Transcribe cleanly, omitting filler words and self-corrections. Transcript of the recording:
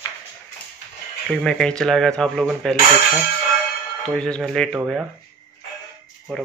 क्योंकि मैं कहीं चला गया था, आप लोगों ने पहले देखा, तो इस वजह से मैं लेट हो गया। और।